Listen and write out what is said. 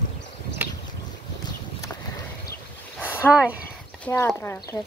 Hai, piatra, cred.